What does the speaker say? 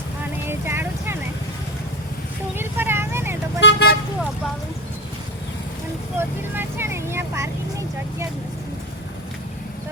અને ઝાડુ છે ને, ટુ વ્હીલ પર આવે ને તો પછી બધું અપાવે, અને ફોર વ્હીલમાં છે ને અહીંયા પાર્કિંગની જગ્યા જ નથી. તો.